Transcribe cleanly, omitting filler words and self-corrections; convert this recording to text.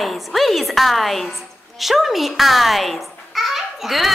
Where is eyes? Show me eyes. Good.